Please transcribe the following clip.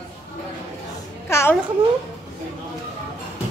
Kaon na kamo?